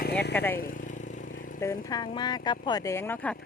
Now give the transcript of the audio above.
แอดก็ได้ เดินทางมากับพ่อแดงเนาะค่ะ